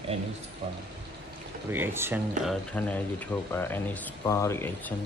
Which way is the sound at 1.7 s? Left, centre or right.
Centre.